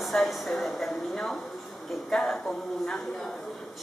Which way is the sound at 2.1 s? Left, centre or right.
Centre.